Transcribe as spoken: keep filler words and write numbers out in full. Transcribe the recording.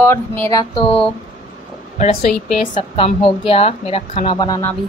और मेरा तो रसोई पे सब काम हो गया, मेरा खाना बनाना भी।